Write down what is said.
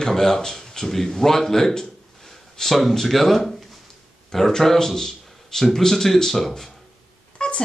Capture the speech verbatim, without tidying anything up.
Come out to be right-legged, sew them together, pair of trousers. Simplicity itself. That's